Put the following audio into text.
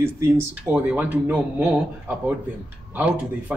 These things or they want to know more about them, how do they find?